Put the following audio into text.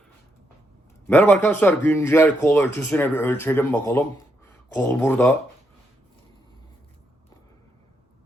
Merhaba arkadaşlar, güncel kol ölçüsüne bir ölçelim bakalım. Kol burada.